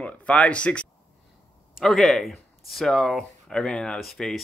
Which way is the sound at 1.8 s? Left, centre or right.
Centre.